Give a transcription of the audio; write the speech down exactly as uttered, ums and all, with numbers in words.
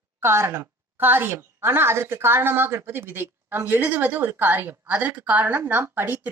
காரணம், காரியம். ஆனா அதற்கு காரணமாக இருப்பது விதை. நாம் எழுதுவது ஒரு காரியம், அதற்கு காரணம் நாம் படித்து.